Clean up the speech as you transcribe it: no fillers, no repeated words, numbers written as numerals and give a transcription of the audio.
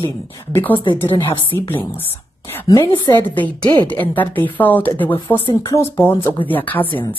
Because they didn't have siblings. Many said they did and that they felt they were forcing close bonds with their cousins.